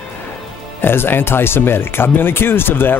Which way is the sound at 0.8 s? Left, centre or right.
Left.